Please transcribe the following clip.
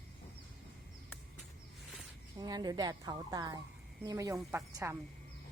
ไม่งั้นเดี๋ยวแดดเผาตาย นี่มะยมปักชำ